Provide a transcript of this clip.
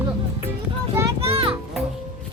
이거 내가.